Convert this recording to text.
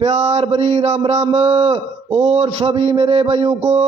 प्यार भरी राम राम और सभी मेरे भाइयों को।